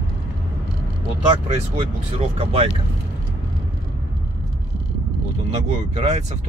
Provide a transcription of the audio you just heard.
Вот так происходит буксировка байка. Вот он ногой упирается в